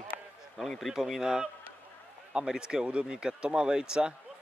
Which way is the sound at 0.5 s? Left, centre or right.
Centre.